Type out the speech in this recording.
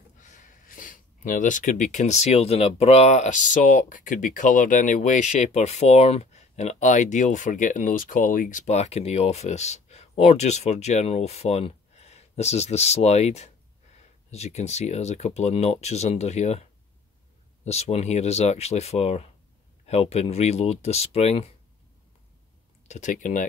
Now this could be concealed in a bra, a sock, could be coloured any way, shape or form, and ideal for getting those colleagues back in the office, or just for general fun. This is the slide. As you can see, it has a couple of notches under here. This one here is actually for helping reload the spring to take your next.